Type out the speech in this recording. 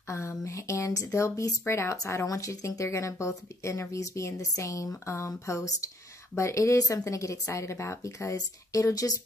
And they'll be spread out, so I don't want you to think they're going to both interviews be in the same post. But it is something to get excited about because it'll just